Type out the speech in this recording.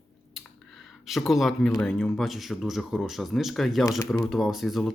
Шоколад Міленіум. Бачу, що дуже хороша знижка. Я вже приготував свій золотий.